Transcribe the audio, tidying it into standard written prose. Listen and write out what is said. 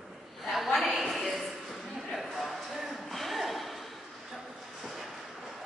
That 180 is beautiful. Good.